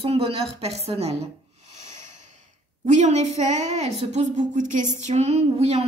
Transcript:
Son bonheur personnel. Oui, en effet, elle se pose beaucoup de questions. Oui, en